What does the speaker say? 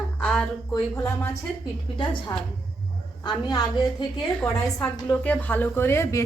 আর কইভোলা মাছের পিটপিটা ঝাল। আমি আগে থেকে কড়াই শাকগুলোকে ভালো করে।